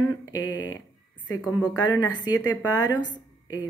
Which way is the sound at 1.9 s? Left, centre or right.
Centre.